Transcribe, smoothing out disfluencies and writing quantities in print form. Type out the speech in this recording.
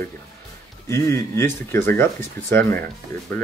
И есть такие загадки специальные. Бля.